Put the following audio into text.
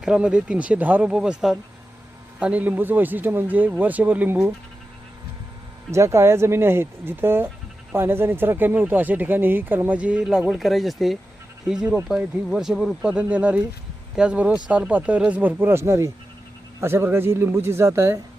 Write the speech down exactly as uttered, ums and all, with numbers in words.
एकरामध्ये तीनशे दहा रोपं बसतात. आणि लिंबूचं वैशिष्ट्य म्हणजे वर्षभर लिंबू. ज्या काळ्या जमिनी आहेत, जिथं पाण्याचा निचरा कमी होतो, अशा ठिकाणी ही कलमाची लागवड करायची असते. ही जी रोपं आहेत ही वर्षभर उत्पादन देणारी, त्याचबरोबर साल पातळ, रस भरपूर असणारी अशा प्रकारची लिंबूची जात आहे.